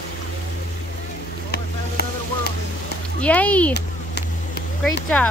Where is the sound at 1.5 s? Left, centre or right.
Left.